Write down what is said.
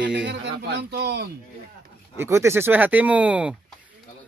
Dengarkan penonton. Ikuti sesuai hatimu.